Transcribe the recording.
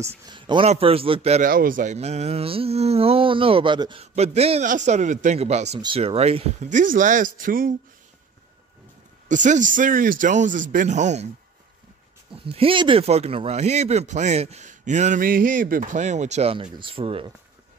And when I first looked at it, I was like, man, I don't know about it. But then I started to think about some shit, right? These last two, since Sirius Jones has been home, he ain't been fucking around. He ain't been playing. You know what I mean? He ain't been playing with y'all niggas, for real.